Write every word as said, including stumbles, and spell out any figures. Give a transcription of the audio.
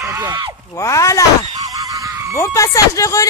Voilà. Bon passage de relais.